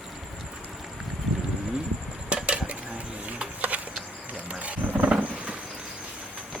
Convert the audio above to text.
เยี่ยมมาก